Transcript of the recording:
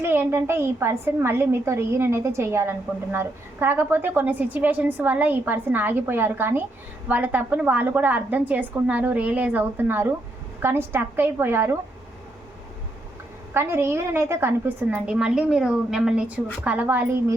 ఏంటంటే ఈ పర్సన్ మళ్ళీ మీతో రీయూనియన్ అయితే చేయాలనుకుంటున్నారు. కాకపోతే కొన్ని సిచ్యువేషన్స్ వల్ల ఈ పర్సన్ ఆగిపోయారు. కానీ వాళ్ళ తప్పుని వాళ్ళు కూడా అర్థం చేసుకుంటున్నారు, రియలైజ్ అవుతున్నారు. కానీ స్టక్ అయిపోయారు. కానీ రీయూనియన్ అయితే కనిపిస్తుందండి. మళ్ళీ మీరు మిమ్మల్ని కలవాలి, మీ.